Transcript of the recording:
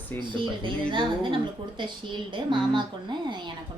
Shield. இதுதான் வந்து நம்மளுக்கு கொடுத்த ஷீல்டு. மாமாக்கு ஒன்று, எனக்கு.